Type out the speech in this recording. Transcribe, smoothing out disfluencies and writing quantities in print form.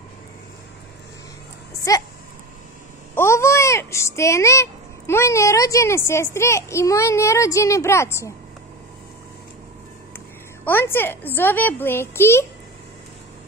Ovo je štene moje nerođene sestre i moje nerođene braće. On se zove Bleki.